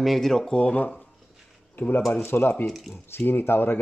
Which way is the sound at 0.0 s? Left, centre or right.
Centre.